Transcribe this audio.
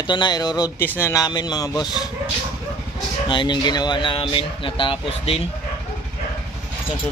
Ito na, iro-road test na namin mga boss. Ayan yung ginawa namin, natapos din.